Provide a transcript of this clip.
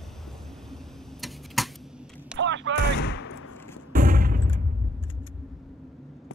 Flashbang!